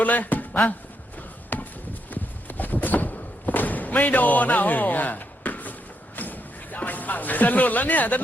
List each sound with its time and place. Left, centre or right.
0.0 s music: left
1.5 s chop: left
2.0 s a sound: left
6.1 s music: left